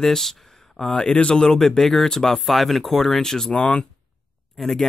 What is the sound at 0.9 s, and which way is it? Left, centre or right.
Speech, left.